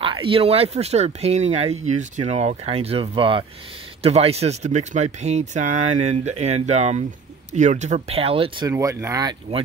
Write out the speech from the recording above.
You know, when I first started painting, I used, you know, all kinds of devices to mix my paints on and you know, different palettes and whatnot.